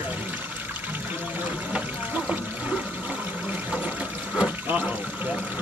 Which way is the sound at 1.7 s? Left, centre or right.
Centre.